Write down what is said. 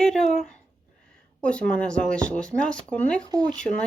Ось у мене залишилось м'яско. Не хочу.